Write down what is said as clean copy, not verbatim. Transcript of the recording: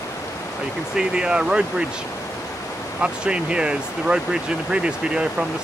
You can see the road bridge upstream here is the road bridge in the previous video from the